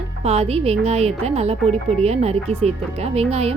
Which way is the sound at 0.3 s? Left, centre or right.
Right.